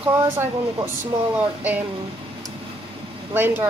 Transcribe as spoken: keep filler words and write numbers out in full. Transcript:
Because I've only got smaller um, blender.